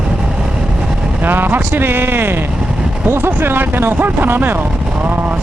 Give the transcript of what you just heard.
야, 확실히 고속 주행할 때는 훨 편하네요. 아,